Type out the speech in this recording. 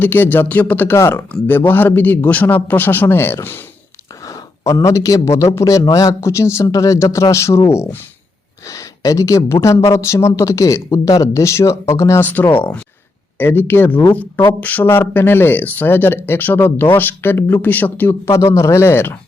অন্যদিকে জাতীয় পতাকার ব্যবহার বিধি ঘোষণা প্রশাসনের। অন্যদিকে বদরপুরে নয়া কোচিং সেন্টারের যাত্রা শুরু। এদিকে ভুটান ভারত সীমান্ত থেকে উদ্ধার দেশীয় আগ্নেয়াস্ত্র। এদিকে রুফটপ সোলার প্যানেলে 6110 কেডব্লিউপি শক্তি উৎপাদন রেলের।